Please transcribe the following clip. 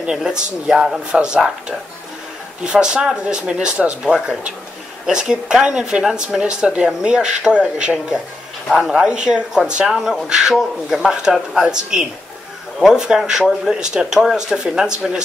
In den letzten Jahren versagte. Die Fassade des Ministers bröckelt. Es gibt keinen Finanzminister, der mehr Steuergeschenke an Reiche, Konzerne und Schurken gemacht hat als ihn. Wolfgang Schäuble ist der teuerste Finanzminister.